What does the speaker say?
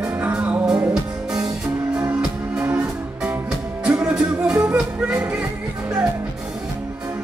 Out.